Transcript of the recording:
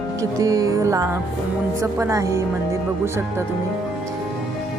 किती लांब उंच पण आहे मंदिर, बघू शकता तुम्ही.